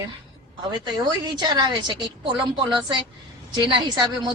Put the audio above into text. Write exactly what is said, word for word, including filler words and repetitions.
હવે તો એવો વિચાર આવે છે કે એક પોલમ પોલ હશે જેના હિસાબે.